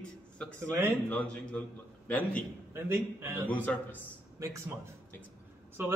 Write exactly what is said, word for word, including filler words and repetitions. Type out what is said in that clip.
Succeed in Land, launching, landing on the landing and moon surface next month. Next month. So.